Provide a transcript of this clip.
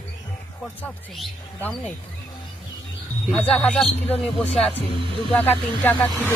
খরচা হচ্ছে, দাম নেই তো। হাজার হাজার কিলো নিয়ে বসে আছে, 2 টাকা 3 টাকা কিলো।